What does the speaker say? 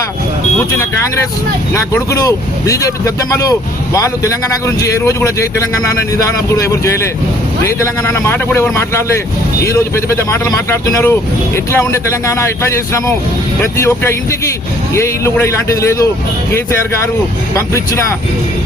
కూర్చున్న కాంగ్రెస్ నా కొడుకులు, బీజేపీ దద్దమ్మలు, వాళ్ళు తెలంగాణ గురించి ఏ రోజు కూడా జై తెలంగాణ అనే నిదానం కూడా ఎవరు చేయలే. జై తెలంగాణ అన్న మాట కూడా ఎవరు మాట్లాడలే. ఈ రోజు పెద్ద పెద్ద మాటలు మాట్లాడుతున్నారు. ఎట్లా ఉండే తెలంగాణ, ఎట్లా చేసినాము, ప్రతి ఒక్క ఇంటికి ఏ ఇల్లు కూడా ఇలాంటిది లేదు. కేసీఆర్ గారు పంపించిన.